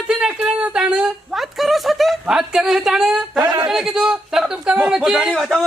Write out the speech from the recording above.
નીકળેલો તાણે. વાત કરો છો તે? વાત કરે છે તાણે. તને કીધું તપ તપ કરવાનું વચ્ચે. મોટાની વાતોમાં.